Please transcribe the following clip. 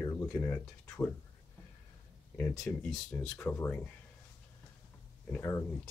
Here looking at Twitter, and Tim Easton is covering an Aaron Lee.